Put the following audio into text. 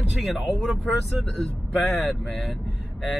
Punching an older person is bad, man. And